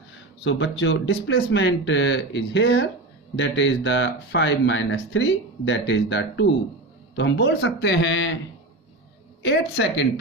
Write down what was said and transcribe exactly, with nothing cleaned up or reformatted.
So बच्चों, displacement is here, that is the five minus three, that is the two. तो हम बोल सकते हैं एट सेकेंड।